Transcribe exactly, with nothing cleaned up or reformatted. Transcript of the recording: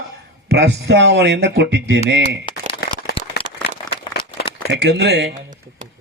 ಪ್ರಸ್ತಾವನೆಯನ್ನು ಕೊಟ್ಟಿದ್ದೇನೆ. ಯಾಕೆಂದ್ರೆ.